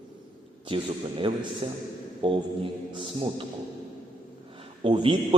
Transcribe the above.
Ті зупинилися повні смутку. У відповідь.